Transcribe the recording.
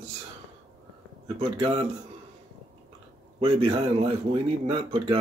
They put God way behind life. We need not put God.